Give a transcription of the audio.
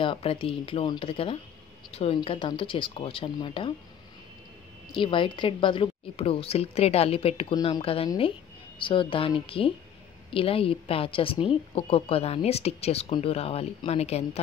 ప్రతి ఇంట్లో ఉంటుంది కదా, సో ఇంకా దాంతో చేసుకోవచ్చు అనమాట. ఈ వైట్ థ్రెడ్ బదులు ఇప్పుడు సిల్క్ థ్రెడ్ అల్లి పెట్టుకున్నాం కదండి, సో దానికి ఇలా ఈ ప్యాచెస్ని ఒక్కొక్క దాన్ని స్టిక్ చేసుకుంటూ రావాలి. మనకి ఎంత